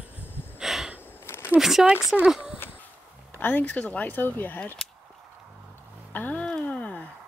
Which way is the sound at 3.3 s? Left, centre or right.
Left.